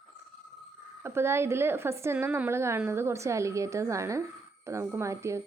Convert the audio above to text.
അപ്പോൾ ഇതാ ഇതിൽ ഫസ്റ്റ് തന്നെ നമ്മൾ കാണുന്നത് കുറച്ച് അലിഗേറ്റേഴ്സ് ആണ്. അപ്പോൾ നമുക്ക് മാറ്റി.